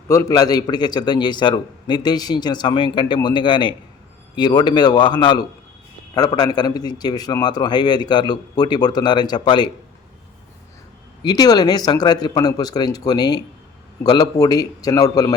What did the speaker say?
Toll plaza ఇప్పటికే సిద్ధం చేశారు. నిర్దేశించిన సమయం కంటే ముందుగానే ఈ రోడ్డు మీద వాహనాలు నడపడానికి అనుమతించే విషయంలో మాత్రం హైవే అధికారులు పోటీ పడుతున్నారని చెప్పాలి. ఇటీవలనే సంక్రాంతి పండుగ పురస్కరించుకొని గొల్లపూడి చిన్నవాడిపల్లి.